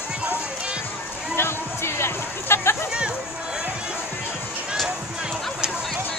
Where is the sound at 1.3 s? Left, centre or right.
Left.